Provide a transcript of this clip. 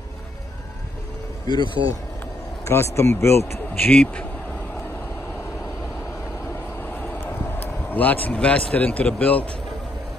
Beautiful custom built Jeep. Lots invested into the build.